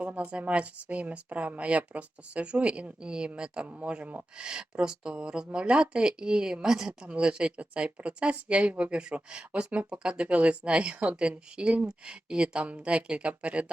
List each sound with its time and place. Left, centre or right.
0.3 s speech: right